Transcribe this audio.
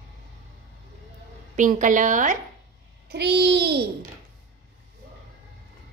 Pink color 3.